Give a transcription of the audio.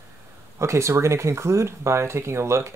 Okay, so we're going to conclude by taking a look